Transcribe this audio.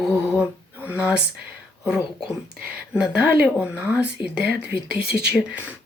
У нас року. Надалі у нас іде 2000.